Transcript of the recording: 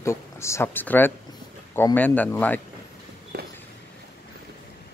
Untuk subscribe, komen, dan like.